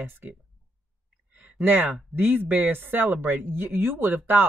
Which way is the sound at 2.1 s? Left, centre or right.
Right.